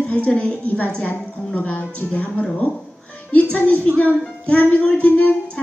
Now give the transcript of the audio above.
발전에 이바지한 공로가 지대하므로 2022년 대한민국을 빛낸.